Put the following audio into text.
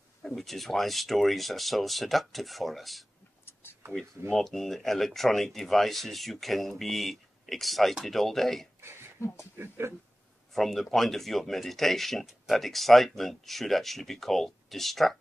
Which is why stories are so seductive for us. With modern electronic devices, you can be excited all day. From the point of view of meditation, that excitement should actually be called distraction.